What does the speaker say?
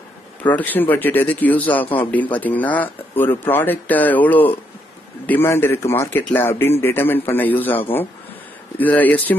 Production budget எதுக்கு use ஆகும் அப்படின்னு பார்த்தீங்கன்னா, ஒரு ப்ராடக்டை எவ்வளோ டிமாண்ட் இருக்குது மார்க்கெட்டில் அப்படின்னு டிட்டர்மைன் பண்ண யூஸ் ஆகும். இதை எஸ்டிமேட்.